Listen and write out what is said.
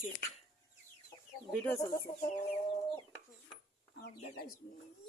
Video চলছে। আমাকে দেখাইস নি।